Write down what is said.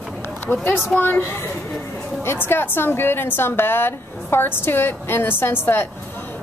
With this one, it's got some good and some bad parts to it, in the sense that